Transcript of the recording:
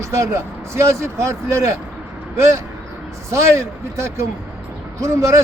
Kuruluşlarına, siyasi partilere ve sair bir takım kurumlara.